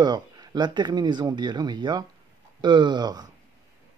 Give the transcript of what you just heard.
La terminaison ديالهم هي eur.